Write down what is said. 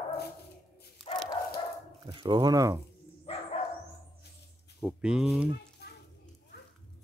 Cachorro não. Cupim.